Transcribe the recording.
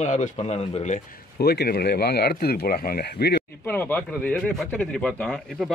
Harvest பண்ணலாம் நண்பர்களே. Okay நண்பர்களே, வாங்க அடுத்ததுக்கு போகலாம். வாங்க வீடியோ. இப்போ நம்ம பார்க்குறது ஏற்கனவே பச்சை கத்திரி பார்த்தோம். இப்போ.